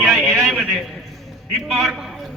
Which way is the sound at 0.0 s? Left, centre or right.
Centre.